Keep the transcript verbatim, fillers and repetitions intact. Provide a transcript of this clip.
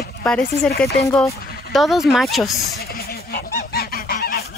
Parece ser que tengo todos machos.